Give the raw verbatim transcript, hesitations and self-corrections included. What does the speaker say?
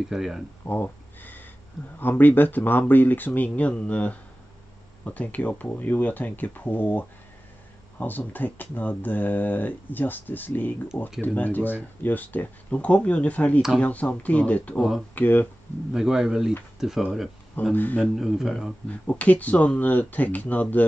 I karriären. Ja. Han blir bättre, men han blir liksom ingen... Eh, vad tänker jag på? Jo, jag tänker på han som tecknade Justice League och Kevin Maguire. Just det. De kom ju ungefär lite Ja. grann samtidigt. Ja, ja. Och, eh, Maguire var lite före. Ja. Men, men ungefär, ja. Mm. Och Kitson eh, tecknade.